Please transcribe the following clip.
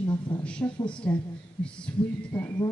Off that shuffle step, you sweep that right.